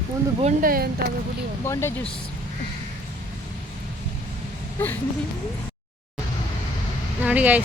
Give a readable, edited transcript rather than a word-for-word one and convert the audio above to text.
ಒಂದು ಬೊಂಡೆ ಎಂತ ಕುಡಿಯುವ. ಬೋಂಡ ಜ್ಯೂಸ್ ನೋಡಿ ಗೈಸ್.